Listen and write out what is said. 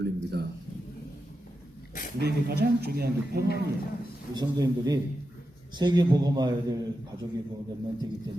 올립니다. 우리에게 가장 중요한 게 평안이에요. 우리 성도님들이 세계 복음화해야 될 가족이고 렘넌트이기 때문에.